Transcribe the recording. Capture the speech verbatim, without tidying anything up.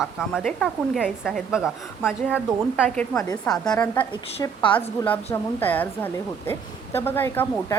पाकामध्ये टाकून घ्यायचे आहेत. बघा, माझ्या ह्या दोन पॅकेटमध्ये साधारणतः एकशे पाच गुलाबजामुन तयार झाले होते. तर बघा, एका मोठ्या